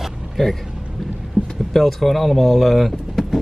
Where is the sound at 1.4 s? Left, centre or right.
Right.